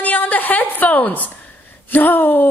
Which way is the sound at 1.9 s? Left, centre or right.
Left.